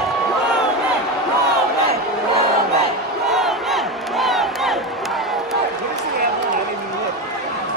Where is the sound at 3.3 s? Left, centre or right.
Centre.